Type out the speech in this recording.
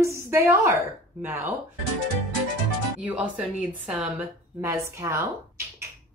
They are now. You also need some mezcal.